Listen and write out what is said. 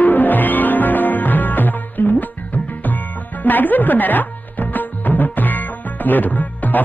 Magazine కొన్నారా? లేదు.